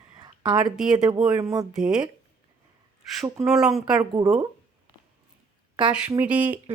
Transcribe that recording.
আর দিয়ে দেবো এর মধ্যে শুকনো লঙ্কার গুঁড়ো, কাশ্মীরি।